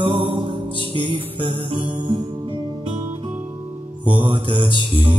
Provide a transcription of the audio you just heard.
有几分我的情。